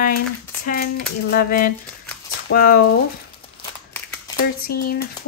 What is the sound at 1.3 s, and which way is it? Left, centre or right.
A woman's voice, left.